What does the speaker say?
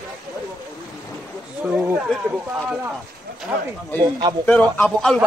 So, pero abo aluba.